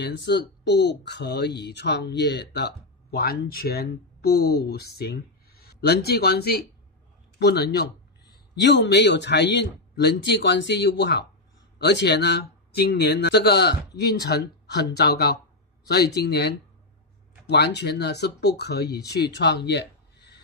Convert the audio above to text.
年是不可以创业的，完全不行。人际关系不能用，又没有财运，人际关系又不好，而且呢，今年呢这个运程很糟糕，所以今年完全呢是不可以去创业。